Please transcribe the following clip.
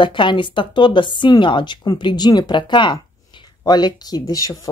A carne está toda assim, ó, de compridinho pra cá. Olha aqui, deixa eu